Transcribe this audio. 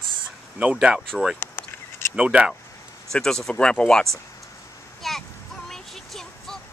No doubt, Troy. No doubt. Sit this one for Grandpa Watson. Yeah, for Michigan football.